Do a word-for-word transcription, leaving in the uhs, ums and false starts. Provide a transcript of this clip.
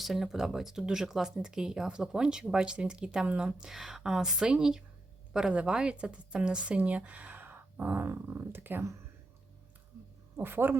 Сильно подобається. Тут дуже класний такий флакончик, бачите, він такий темно-синій, переливається, це темно-синє таке оформлення.